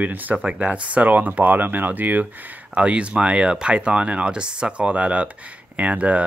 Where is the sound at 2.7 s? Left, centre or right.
Right.